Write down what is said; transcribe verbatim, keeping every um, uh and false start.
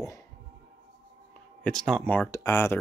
It's not marked either.